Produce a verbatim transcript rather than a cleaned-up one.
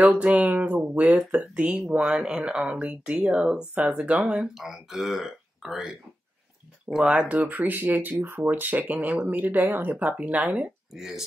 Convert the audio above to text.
Building with the one and only Dios. How's it going? I'm good. Great. Well, I do appreciate you for checking in with me today on Hip Hop United. Yes.